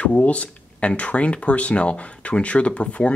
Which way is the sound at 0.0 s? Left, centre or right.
Left.